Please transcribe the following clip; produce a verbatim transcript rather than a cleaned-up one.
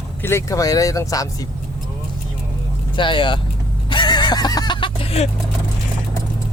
พี่เล็กทำไมได้ตั้งสามสิบ ใช่เหรอ?